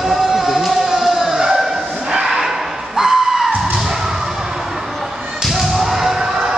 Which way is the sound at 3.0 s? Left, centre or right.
Centre.